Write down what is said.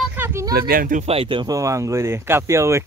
Look them two fighting for mango there. Copy away.